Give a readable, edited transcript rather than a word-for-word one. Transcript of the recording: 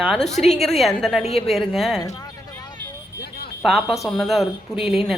அனுஸ்ரீங்கிறது எந்த நடிகை பேருங்க? பாப்பா சொன்னது அவருக்கு புரியலன்னு.